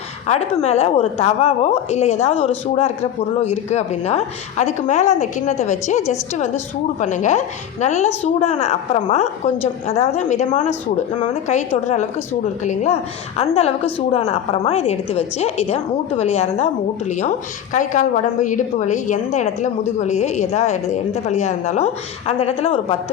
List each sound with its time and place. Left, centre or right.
0.3 s a woman's voice: left